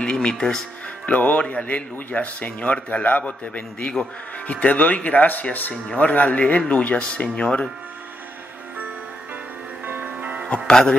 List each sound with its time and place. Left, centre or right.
0.0 s music: centre
1.0 s a man's voice: left
9.8 s music: right
10.7 s music: centre